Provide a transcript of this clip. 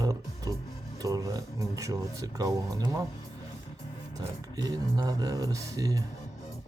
Тут теж нічого цікавого нема. Так, і на реверсі.